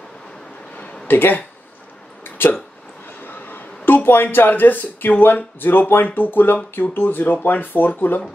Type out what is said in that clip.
ठीक है, चलो। Two point charges, Q1 0.2 coulomb, Q2 0.4 coulomb.